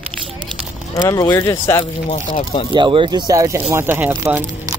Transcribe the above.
Remember, we're just savage and want to have fun. Yeah, we're just savage and want to have fun.